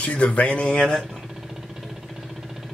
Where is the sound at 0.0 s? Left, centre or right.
Left.